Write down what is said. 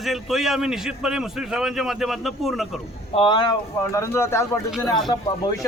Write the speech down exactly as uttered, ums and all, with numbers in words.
असेल, तोही आम्ही निश्चितपणे मुश्रीफ साहेबांच्या माध्यमातून पूर्ण करू. अ, नरेंद्र, त्याच पद्धतीने आता भविष्य.